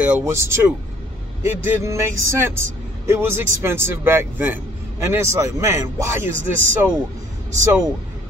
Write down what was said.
Was too. It didn't make sense. It was expensive back then. And it's like, man, why is this so